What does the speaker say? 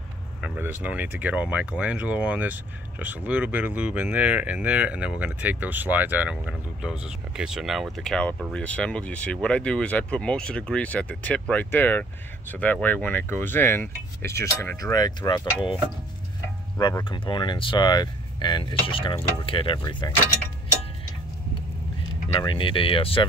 Remember, there's no need to get all Michelangelo on this. Just a little bit of lube in there and there, and then we're going to take those slides out and we're going to lube those as well. Okay, so now with the caliper reassembled, you see what I do is I put most of the grease at the tip right there, so that way when it goes in, it's just going to drag throughout the whole rubber component inside, and it's just going to lubricate everything. Remember, you need a 7.